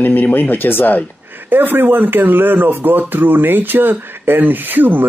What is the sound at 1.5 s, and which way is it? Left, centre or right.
Speech, right.